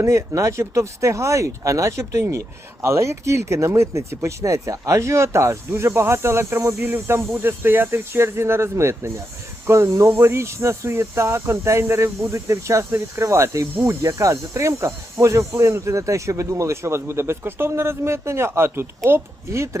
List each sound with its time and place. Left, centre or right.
0.0 s speech: right
6.8 s speech: right